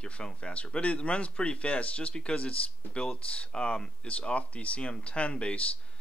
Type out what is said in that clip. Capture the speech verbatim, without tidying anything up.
Your phone faster. But it runs pretty fast just because it's built, um, it's off the C M ten base.